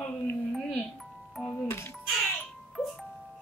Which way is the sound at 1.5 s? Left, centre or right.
Left.